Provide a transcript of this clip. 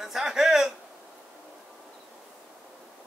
Mensajes.